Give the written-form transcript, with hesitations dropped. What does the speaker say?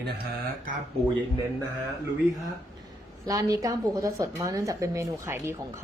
นะฮะก้ามปูเน้นๆนะฮะลุยครับ ร้านนี้ก้ามปูเขาจะสดมากเนื่องจากเป็นเมนูขายดีของเขา